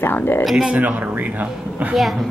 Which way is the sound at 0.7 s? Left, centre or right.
Right.